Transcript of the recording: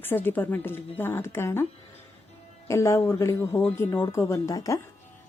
Exercise ಡಿಪಾರ್ಟ್ಮೆಂಟಲ್ಲಿ ಇದ್ದಿದ್ದ ಆದ ಕಾರಣ ಎಲ್ಲ ಊರುಗಳಿಗೂ ಹೋಗಿ ನೋಡ್ಕೊ ಬಂದಾಗ.